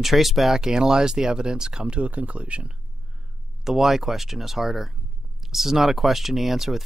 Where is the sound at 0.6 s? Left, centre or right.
Right.